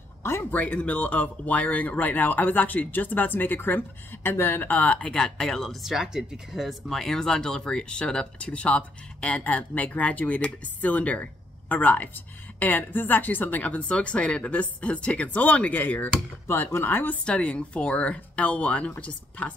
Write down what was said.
I am right in the middle of wiring right now. I was actually just about to make a crimp, and then I got a little distracted because my Amazon delivery showed up to the shop and my graduated cylinder arrived. And this is actually something I've been so excited. This has taken so long to get here, but when I was studying for L1, which is past